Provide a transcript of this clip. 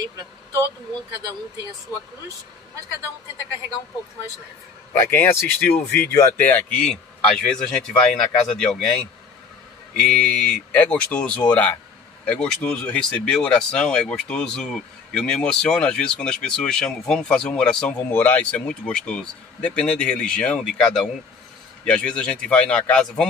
Para todo mundo, cada um tem a sua cruz, mas cada um tenta carregar um pouco mais leve. Para quem assistiu o vídeo até aqui, às vezes a gente vai na casa de alguém e é gostoso orar, é gostoso receber oração, é gostoso. Eu me emociono às vezes quando as pessoas chamam, vamos fazer uma oração, vamos orar, isso é muito gostoso. Dependendo de religião, de cada um. E às vezes a gente vai na casa, vamos